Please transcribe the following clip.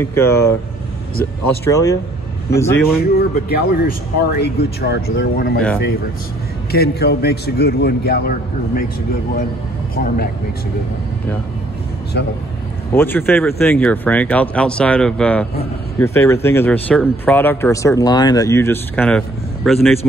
Is it Australia? New Zealand? I'm not sure, but Gallagher's are a good charger. They're one of my favorites. Kenco makes a good one. Gallagher makes a good one. Parmak makes a good one. Yeah. So, well, what's your favorite thing here, Frank? Outside of your favorite thing, is there a certain product or a certain line that you just kind of resonates more?